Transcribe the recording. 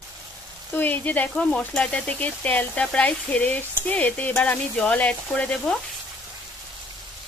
তো এই যে দেখো মশলাটা থেকে তেলটা প্রায় ছেড়ে এসছে, এতে এবার আমি জল অ্যাড করে দেব।